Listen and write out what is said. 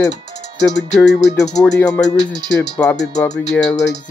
Stephen Curry with the 40 on my wrist and shit. Bobby, Bobby, yeah, like.